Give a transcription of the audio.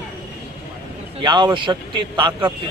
ಯಾವ ಶಕ್ತಿ ತಾಕತ್ತಿದೆ.